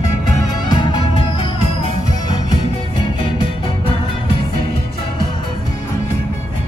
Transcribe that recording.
(no speech)